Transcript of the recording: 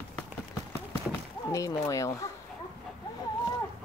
Neem oil.